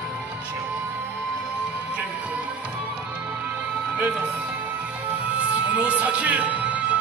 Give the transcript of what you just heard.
極め、限界目指すその先へ。